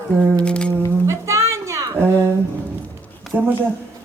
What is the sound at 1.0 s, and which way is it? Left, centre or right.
Music, right.